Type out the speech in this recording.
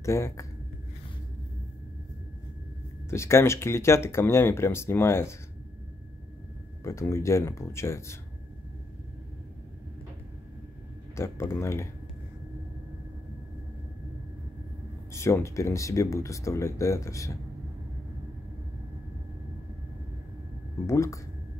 Так. То есть камешки летят и камнями прям снимает. Поэтому идеально получается. Так, погнали. Все, он теперь на себе будет оставлять, да, это все. Бульк.